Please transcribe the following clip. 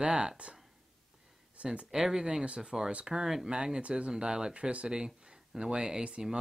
That, since everything as far as current, magnetism, dielectricity, and the way AC